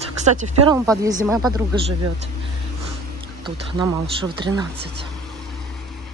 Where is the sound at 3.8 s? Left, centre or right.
Centre.